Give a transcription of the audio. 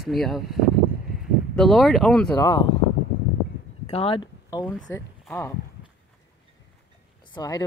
Me of. The Lord owns it all. God owns it all. So I don't.